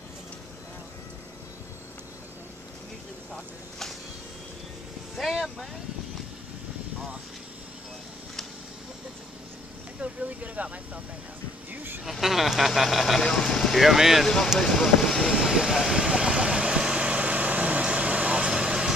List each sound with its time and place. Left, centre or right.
5.1 s speech: centre
9.9 s a sound: right
11.7 s a sound: right
12.0 s speech: centre
14.2 s speech: centre
15.2 s vehicle: centre